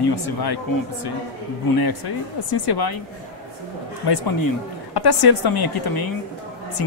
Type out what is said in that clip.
Você vai, compra, você, bonecos, aí assim você vai expandindo. Até selos também aqui também se